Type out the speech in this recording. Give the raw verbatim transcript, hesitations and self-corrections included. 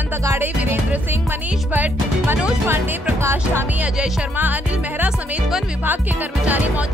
दगाड़े, वीरेंद्र सिंह, मनीष भट्ट, मनोज पांडे, प्रकाश धामी, अजय शर्मा, अनिल मेहरा समेत वन विभाग के कर्मचारी मौजूद।